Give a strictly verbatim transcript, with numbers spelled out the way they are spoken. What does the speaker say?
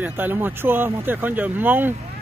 Tại là một chua một cái con giờ mong.